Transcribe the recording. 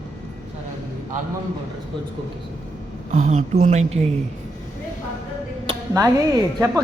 Sir, అది almond butter scotch cookies. 290. Nagi చెప్ప.